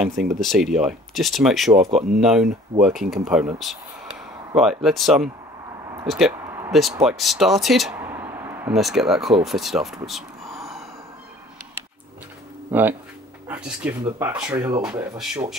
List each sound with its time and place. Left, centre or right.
0.4 s speech: centre
1.8 s speech: right
2.1 s speech: centre
10.0 s a sound: centre
12.7 s speech: centre
14.1 s speech: centre